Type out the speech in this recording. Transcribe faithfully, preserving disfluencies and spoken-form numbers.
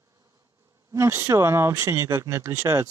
Ну все, она вообще никак не отличается.